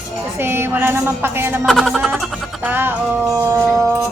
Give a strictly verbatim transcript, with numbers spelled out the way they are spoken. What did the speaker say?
Kasi wala namang pakialam ang mga tao.